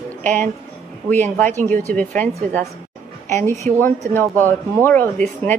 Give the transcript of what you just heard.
And we're inviting you to be friends with us. And if you want to know about more of this